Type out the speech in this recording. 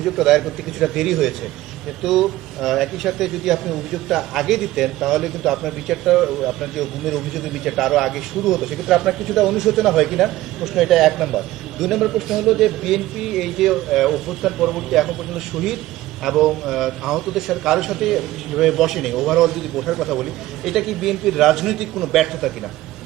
অভিযোগটা দায়ের করতে কিছুটা দেরি হয়েছে, কিন্তু একই সাথে যদি আপনি অভিযোগটা আগে দিতেন তাহলে কিন্তু আপনার বিচারটা, আপনার যে গুমের অভিযোগের বিচারটা আরও আগে শুরু হতো। সেক্ষেত্রে আপনার কিছুটা অনুশোচনা হয় কিনা প্রশ্ন, এটা এক নম্বর। দুই নম্বর প্রশ্ন হলো যে বিএনপি এই যে অভ্যুত্থান পরবর্তী এখন পর্যন্ত শহীদ এবং আহতদের সাথে কারোর সাথে সেভাবে বসেনি, ওভারঅল যদি বসার কথা বলি, এটা কি বিএনপির রাজনৈতিক কোনো ব্যর্থতা কিনা?